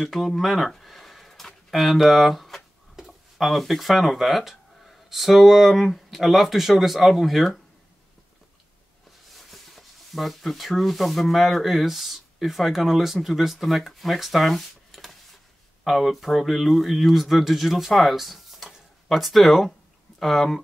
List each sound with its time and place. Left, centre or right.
0.0 s speech: centre
0.4 s a sound: centre
3.1 s speech: centre
9.3 s speech: centre